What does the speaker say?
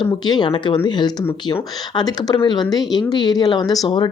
முக்கியம், எனக்கு வந்து ஹெல்த் முக்கியம். அதுக்கப்புறமேல் வந்து எங்கள் ஏரியாவில் வந்து சோர.